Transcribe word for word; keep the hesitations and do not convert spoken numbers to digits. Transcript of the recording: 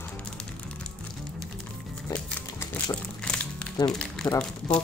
Otworzę ten draft box.